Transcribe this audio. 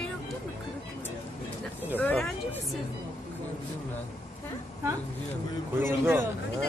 Yok değil mi? Kırık. Yok, Öğrenci misin? Ha? Kuyumcu.